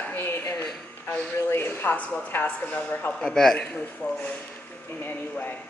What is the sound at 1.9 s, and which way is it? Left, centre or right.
Speech, left.